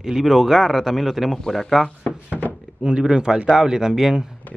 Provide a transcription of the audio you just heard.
El libro Garra también lo tenemos por acá. Un libro infaltable también.